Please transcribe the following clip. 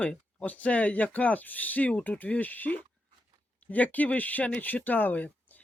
Оце якраз всі тут вірші, які ви ще не читали.